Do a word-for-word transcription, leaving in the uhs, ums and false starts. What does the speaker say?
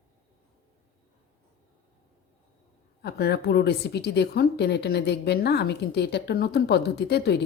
আপনারা পুরো রেসিপিটি দেখুন, টেনে টেনে দেখবেন না। আমি কিন্তু এটা একটা নতুন পদ্ধতিতে তৈরি।